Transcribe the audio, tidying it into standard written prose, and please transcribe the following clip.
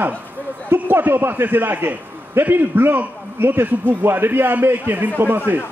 Tout kote ou pase se lagè. Depi blan monte sou pouvwa, depi Ameriken vin kòmanse.